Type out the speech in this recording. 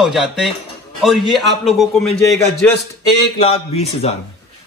हो जाते हैं। और ये आप लोगों को मिल जाएगा जस्ट 1,20,000 में।